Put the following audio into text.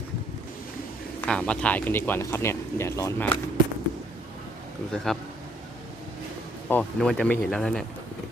มาถ่ายกันดีกว่านะครับเนี่ยแดดร้อนมาก ดูสิครับ โอ้นึกว่าจะไม่เห็นแล้วนะเนี่ย